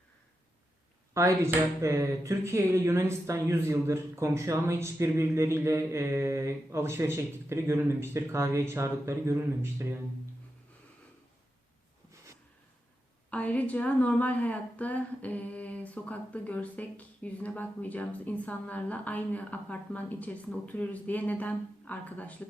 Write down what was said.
Ayrıca Türkiye ile Yunanistan 100 yıldır komşu ama hiç birbirleriyle alışveriş ettikleri görülmemiştir. Kahveye çağırdıkları görülmemiştir yani. Ayrıca normal hayatta sokakta görsek yüzüne bakmayacağımız insanlarla aynı apartman içerisinde oturuyoruz diye neden arkadaşlık